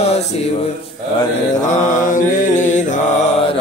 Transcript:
Shiv अर्धांगिनी धारा।